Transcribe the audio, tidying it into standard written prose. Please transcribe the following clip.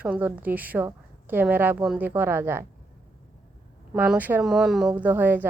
সুন্দর দৃশ্য ক্যামেরা বন্দি করা যায়, মানুষের মন মুগ্ধ হয়ে যায়।